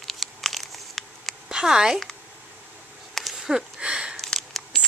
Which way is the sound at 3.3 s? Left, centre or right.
Centre.